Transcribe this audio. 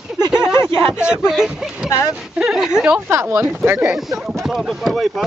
Yeah. Go off that one. Okay. Look my way, pal.